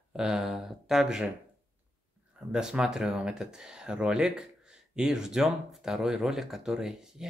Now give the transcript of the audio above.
Также досматриваем этот ролик и ждем второй ролик, который я